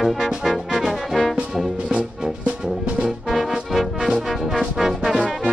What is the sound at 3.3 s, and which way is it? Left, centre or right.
Music, centre.